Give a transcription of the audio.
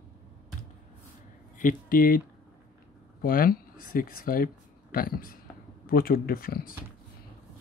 88.65 times, প্রচুর difference.